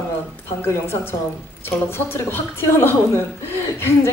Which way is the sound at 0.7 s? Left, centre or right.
Left.